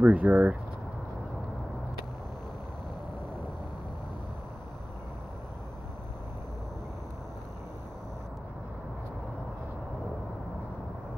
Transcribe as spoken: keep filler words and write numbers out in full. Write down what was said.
Yard.